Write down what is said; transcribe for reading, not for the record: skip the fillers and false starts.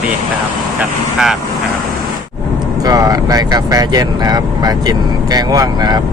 ดีนะครับกันพลาดนะครับ ก็ได้กาแฟเย็นนะครับ มากินแก้ง่วงนะครับ